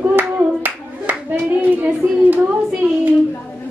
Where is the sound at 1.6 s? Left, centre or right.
Right.